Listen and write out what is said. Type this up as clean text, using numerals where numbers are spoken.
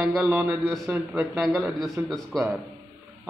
Angle, non adjacent rectangle, adjacent square.